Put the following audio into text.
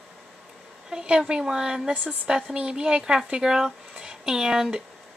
Hi everyone, this is Bethany, BA Crafty Girl, and